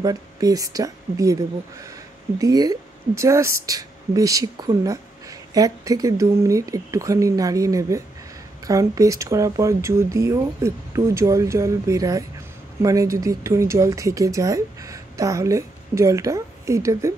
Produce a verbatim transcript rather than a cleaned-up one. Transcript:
এবার পেস্টটা দিয়ে দেবো। দিয়ে জাস্ট বেশিক্ষণ না, এক থেকে দু মিনিট একটুখানি নাড়িয়ে নেবে, কারণ পেস্ট করার পর যদিও একটু জল জল বেরায়, মানে যদি একটুখানি জল থেকে যায় তাহলে জলটা এইটাতে।